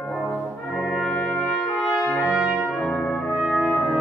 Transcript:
(no speech)